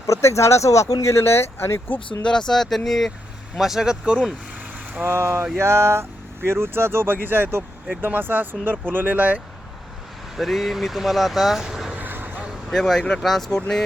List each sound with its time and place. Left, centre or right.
0.0 s speech: left
2.2 s speech: centre
5.0 s speech: right
10.3 s speech: centre
11.6 s a sound: centre
11.9 s vehicle: right
12.7 s speech: centre